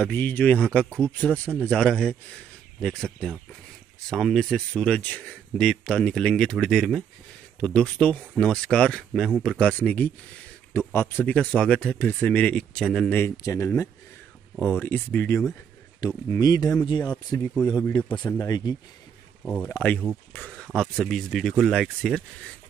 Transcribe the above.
अभी जो यहाँ का खूबसूरत सा नज़ारा है देख सकते हैं आप, सामने से सूरज देवता निकलेंगे थोड़ी देर में। तो दोस्तों नमस्कार, मैं हूं प्रकाश नेगी। तो आप सभी का स्वागत है फिर से मेरे एक नए चैनल में और इस वीडियो में। तो उम्मीद है मुझे आप सभी को यह वीडियो पसंद आएगी और I hope आप सभी इस वीडियो को लाइक शेयर।